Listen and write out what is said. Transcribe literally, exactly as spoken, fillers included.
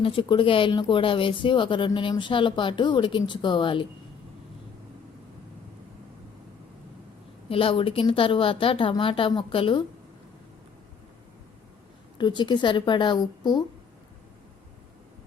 చిక్కుడుకాయలను కూడా వేసి ఒక రెండు నిమిషాల పాటు ఉడికించుకోవాలి. ఇలా ఉడికిన తరువాత టమాటా ముక్కలు, రుచికి సరిపడా ఉప్పు.